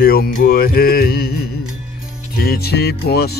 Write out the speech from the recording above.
六月天星半。